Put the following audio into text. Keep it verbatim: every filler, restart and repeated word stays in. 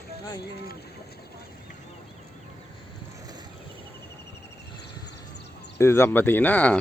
இதுதான் பார்த்தீங்கன்னா.